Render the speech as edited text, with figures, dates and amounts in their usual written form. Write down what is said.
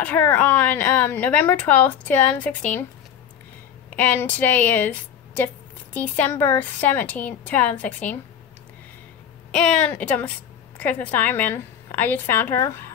Her on November 12th, 2016, and today is December 17th, 2016, and it's almost Christmas time, and I just found her.